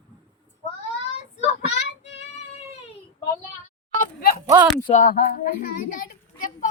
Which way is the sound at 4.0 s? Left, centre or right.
Left.